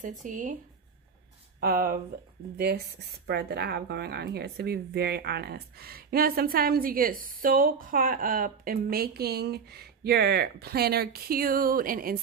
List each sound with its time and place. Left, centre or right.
0.0 s speech: right
1.6 s speech: right